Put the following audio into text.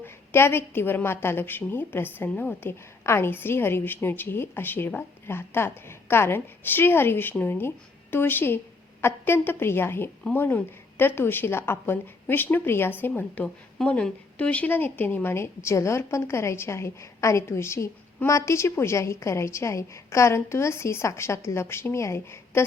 त्या व्यक्तीवर माता लक्ष्मीही प्रसन्न होते आणि श्री हरिविष्णूचेही आशीर्वाद राहतात. कारण श्री हरिविष्णूंनी तुळशी अत्यंत प्रिय आहे, म्हणून तर तुळशीला आपण विष्णुप्रिया असे म्हणतो. म्हणून तुळशीला नित्यनियमाने जल अर्पण करायचे आहे आणि तुळशी मातेची पूजाही करायची आहे, कारण तुळस ही साक्षात लक्ष्मी आहे.